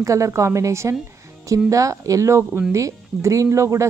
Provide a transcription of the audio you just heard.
Colour combination, కింద yellow ఉంది, గ్రీన్లో కూడా.